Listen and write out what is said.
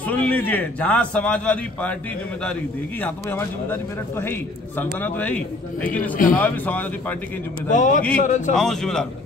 सुन लीजिए, जहां समाजवादी पार्टी जिम्मेदारी देगी यहाँ तो हमारी जिम्मेदारी मेरठ तो है ही, सरधना तो है ही, लेकिन इसके अलावा भी समाजवादी पार्टी की जिम्मेदारी देगी, हम उस जिम्मेदार।